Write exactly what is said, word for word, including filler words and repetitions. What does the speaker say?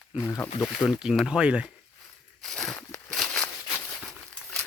นะครับ ดกจนกิ่งมันห้อยเลย ครับ